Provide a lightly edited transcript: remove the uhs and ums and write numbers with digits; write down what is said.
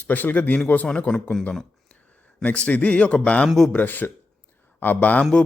స్పెషల్గా దీనికోసమనే కొనుక్కుంటాను. నెక్స్ట్ ఇది ఒక బ్యాంబూ బ్రష్. ఆ బ్యాంబూ